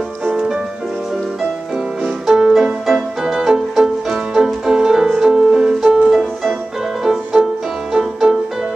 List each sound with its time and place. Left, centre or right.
0.3 s music: centre
2.0 s music: centre